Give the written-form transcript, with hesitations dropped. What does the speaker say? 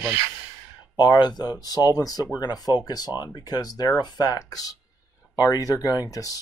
Are the solvents that we're going to focus on because their effects are either going to